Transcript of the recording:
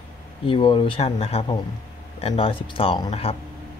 Evolution นะครับผม Android 12 นะครับ